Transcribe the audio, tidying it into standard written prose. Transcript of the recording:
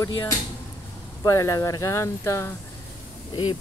Para la garganta.